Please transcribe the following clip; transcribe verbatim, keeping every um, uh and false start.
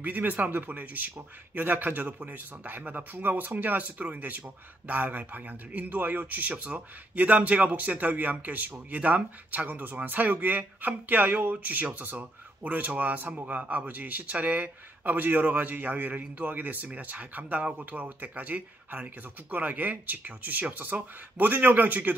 믿음의 사람들 보내주시고 연약한 자도 보내주셔서 날마다 부흥하고 성장할 수 있도록 인도하시고 나아갈 방향들을 인도하여 주시옵소서. 예담 제가 목센터 위에 함께 하시고 예담 작은 도서관 사역 위에 함께하여 주시옵소서. 오늘 저와 사모가 아버지 시찰에 아버지 여러 가지 야외를 인도하게 됐습니다. 잘 감당하고 돌아올 때까지 하나님께서 굳건하게 지켜주시옵소서. 모든 영광 주께.